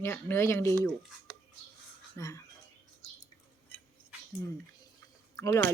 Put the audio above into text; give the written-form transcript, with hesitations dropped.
เนี่ย เนื้อยังดีอยู่นะ อร่อย